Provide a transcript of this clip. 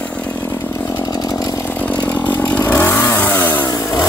(no speech)